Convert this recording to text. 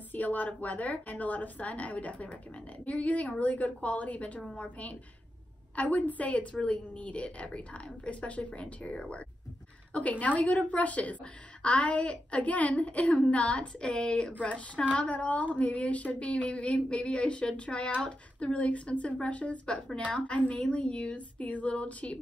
See a lot of weather and a lot of sun, I would definitely recommend it. If you're using a really good quality Benjamin Moore paint, I wouldn't say it's really needed every time, especially for interior work. Okay, now we go to brushes. I, again, am not a brush snob at all. Maybe I should be, maybe I should try out the really expensive brushes, but for now, I mainly use these little cheap